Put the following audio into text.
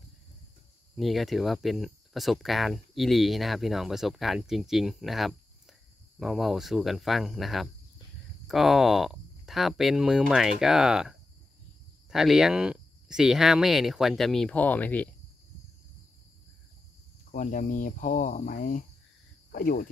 นี่ก็ถือว่าเป็นประสบการณ์อีหลีนะครับ พี่น้องประสบการณ์จริง ๆ นะครับ มาเว้าสู่กันฟังนะครับ ก็ถ้าเป็นมือใหม่ก็ ถ้าเลี้ยง4-5แม่นี่ควรจะมีพ่อไหมพี่ ควรจะมีพ่อไหม ก็อยู่